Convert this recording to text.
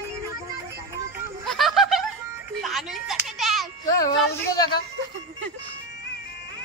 পাগলি। দেখা।